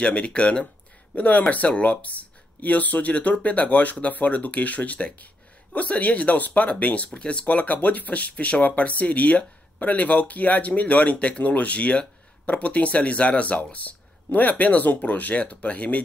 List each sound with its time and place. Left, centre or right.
0.0 s speech: left
1.1 s speech: left
7.4 s speech: left